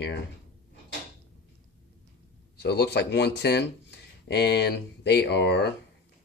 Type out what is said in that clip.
Here. So it looks like 110, and they are.